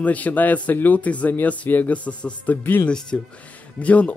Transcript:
Начинается лютый замес Вегаса со стабильностью, где он